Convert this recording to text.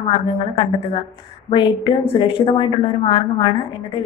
മാർഗങ്ങൾ കണ്ടെത്തുക. അപ്പോൾ ഏറ്റവും സുരക്ഷിതമായിട്ടുള്ള ഒരു മാർഗമാണ് ഇന്നത്തെ.